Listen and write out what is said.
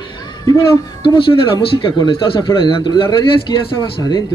Y bueno, ¿cómo suena la música cuando estás afuera del antro? La realidad es que ya estabas adentro.